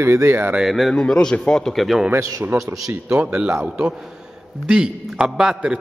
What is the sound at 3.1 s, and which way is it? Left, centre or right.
A man's voice, centre.